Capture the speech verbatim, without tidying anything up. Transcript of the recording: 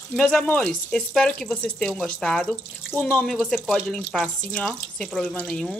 Meus amores, espero que vocês tenham gostado. O nome você pode limpar assim, ó, sem problema nenhum.